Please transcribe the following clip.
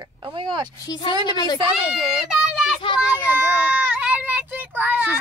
Oh my gosh. She's soon to be 7 kids. She's having a girl. She's